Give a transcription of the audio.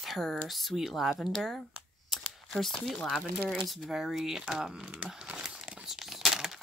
Her Sweet Lavender. Her Sweet Lavender is very, let's just smell.